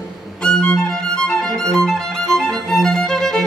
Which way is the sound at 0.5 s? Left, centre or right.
Centre.